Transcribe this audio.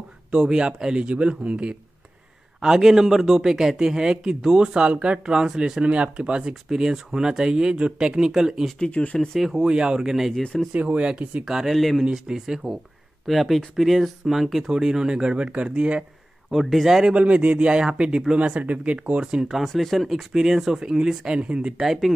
तो भी आप एलिजिबल होंगे। आगे नंबर 2 पे कहते हैं कि 2 साल का ट्रांसलेशन में आपके पास एक्सपीरियंस होना चाहिए, जो टेक्निकल इंस्टीट्यूशन से हो या ऑर्गेनाइजेशन से हो या किसी कार्यालय मिनिस्ट्री से हो। तो यहाँ पे एक्सपीरियंस मांग के थोड़ी इन्होंने गड़बड़ कर दी है। और डिजायरेबल में दे दिया यहाँ पे diploma certificate course in translation, experience of English and Hindi typing।